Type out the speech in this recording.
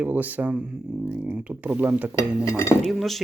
Виявилося, тут проблем такої немає. Рівно ж.